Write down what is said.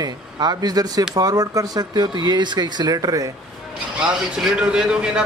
आप इधर से फॉरवर्ड कर सकते हो। तो ये इसका एक्सीलेटर है, आप एक्सीलेटर दे दोगे ना।